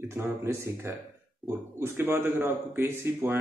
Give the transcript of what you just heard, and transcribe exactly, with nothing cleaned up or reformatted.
इतना आपने सीखा है। और उसके बाद अगर आपको किसी पॉइंट।